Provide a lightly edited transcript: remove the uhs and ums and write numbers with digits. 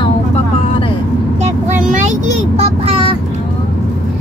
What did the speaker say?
Papa deh. Papa.